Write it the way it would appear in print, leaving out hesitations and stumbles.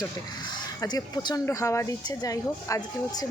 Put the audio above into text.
আজকে প্রচণ্ড হাওয়া দিচ্ছে। যাই হোক, আজকে হচ্ছে।